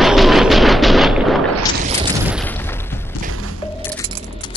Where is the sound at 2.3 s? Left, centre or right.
Centre.